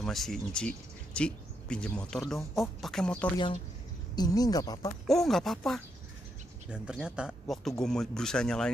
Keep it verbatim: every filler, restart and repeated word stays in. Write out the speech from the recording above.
Sama si Enci, Ci, pinjem motor dong. Oh, pakai motor yang ini nggak apa-apa. Oh, nggak apa-apa. Dan ternyata waktu gue mau berusaha nyalain.